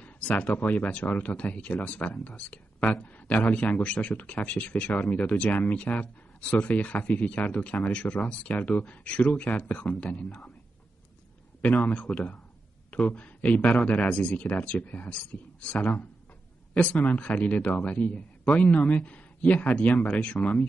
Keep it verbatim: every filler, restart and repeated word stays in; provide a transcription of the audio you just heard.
سر تا پای بچه ها رو تا ته کلاس ورانداز کرد. بعد در حالی که انگشتاشو تو کفشش فشار می‌داد و جمع می‌کرد، سرفه خفیفی کرد و کمرش رو راست کرد و شروع کرد به خوندن نامه. به نام خدا، تو ای برادر عزیزی که در جبهه هستی، سلام. اسم من خلیل داوریه. با این نامه یه هدیم برای شما.